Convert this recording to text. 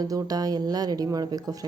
ಊಟ ಎಲ್ಲ ರೆಡಿ ಮಾಡಬೇಕು.